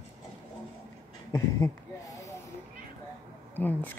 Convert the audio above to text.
Let's